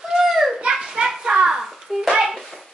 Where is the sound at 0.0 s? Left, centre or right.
Centre.